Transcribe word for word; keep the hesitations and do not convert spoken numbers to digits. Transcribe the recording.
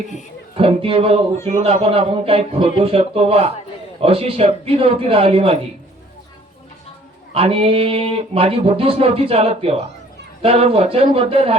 खंती व उचलून आपण आपण काही खोदू शकतो वा, अशी शक्ती नव्हती राहिली माझी आणि माझी बुद्धीच नव्हती चालत तेव्हा. तर वचनबद्ध झाले.